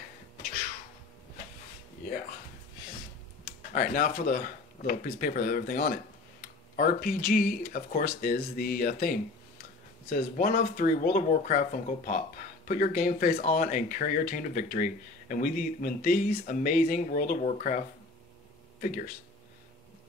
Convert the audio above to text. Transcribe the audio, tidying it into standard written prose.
Yeah. All right, now for the little piece of paper with everything on it. RPG, of course, is the theme. It says, one of three World of Warcraft Funko Pop. Put your game face on and carry your team to victory. And we win these amazing World of Warcraft figures.